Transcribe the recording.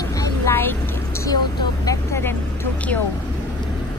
I like Kyoto better than Tokyo.